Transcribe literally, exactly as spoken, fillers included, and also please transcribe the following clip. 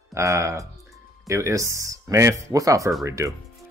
Uh, it, it's, man, without further ado.